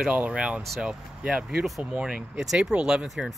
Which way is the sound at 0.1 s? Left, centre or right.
Right.